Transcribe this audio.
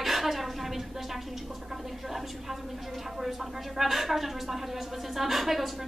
Respond to pressure from cars not to respond how to wisdom.